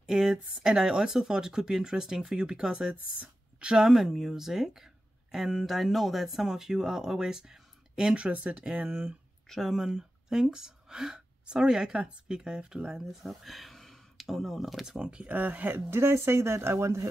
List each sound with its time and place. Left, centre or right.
0.0 s a sound: centre
0.6 s speech: centre
8.3 s speech: right
9.5 s speech: centre
15.0 s speech: right
15.3 s speech: right
15.9 s speech: right